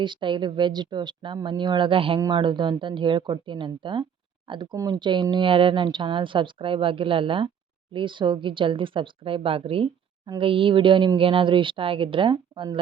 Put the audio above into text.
Style veg ಟೋಸ್ಟ್ನ ಮನೆಯೊಳಗೆ ಹೆಂಗೆ ಮಾಡೋದು ಅಂತಂದು ಹೇಳ್ಕೊಡ್ತೀನಂತ. ಅದಕ್ಕೂ ಮುಂಚೆ ಇನ್ನೂ ಯಾರ್ಯಾರು ನನ್ನ ಚಾನಲ್ ಸಬ್ಸ್ಕ್ರೈಬ್ ಆಗಿಲ್ಲಲ್ಲ, ಪ್ಲೀಸ್ ಹೋಗಿ ಜಲ್ದಿ ಸಬ್ಸ್ಕ್ರೈಬ್ ಆಗಿರಿ. ಹಂಗೆ ಈ ವಿಡಿಯೋ ನಿಮ್ಗೇನಾದರೂ ಇಷ್ಟ ಆಗಿದ್ರೆ ಒಂದು.